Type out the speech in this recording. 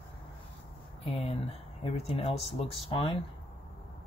And everything else looks fine.